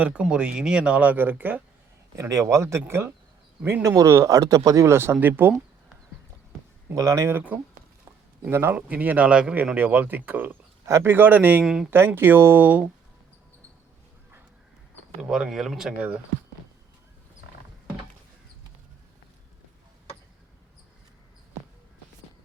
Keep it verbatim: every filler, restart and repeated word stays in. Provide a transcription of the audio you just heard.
அனைவருக்கும் ஒரு இனிய நாளாக இருக்க என்னுடைய வாழ்த்துக்கள். மீண்டும் ஒரு அடுத்த பதிவில் சந்திப்போம். உங்கள் அனைவருக்கும் இந்த நாள் இனிய நாளாக இருக்க என்னுடைய வாழ்த்துக்கள். Happy gardening. Thank you. இது பாருங்கள், எலுமிச்சங்க இது.